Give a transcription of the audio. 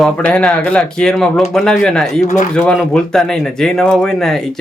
તો આપણે હે ને કેટલા ખીરમાં બ્લોગ બનાવ્યો ને એ બ્લોગ જોવાનું ભૂલતા નહીં ને જે નવા હોય ને એ.